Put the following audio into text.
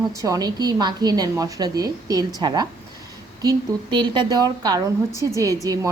হচ্ছে অনেকেই মাখিয়ে নেন মশলা দিয়ে তেল ছাড়া, কিন্তু তেলটা দেওয়ার কারণ হচ্ছে যে যে।